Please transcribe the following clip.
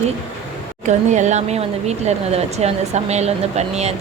வந்து எல்லாமே வந்து வீட்டில் இருந்ததை வச்சு வந்து சமையல் வந்து பண்ணியாச்சு.